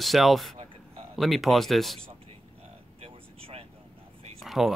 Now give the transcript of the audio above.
Self. Let me pause this. Hold